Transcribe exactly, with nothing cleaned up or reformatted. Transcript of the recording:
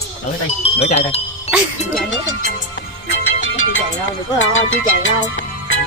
Đổ tay, rửa chai đây. Chai nước. Chưa chày đâu, đừng có lo, chưa chày đâu.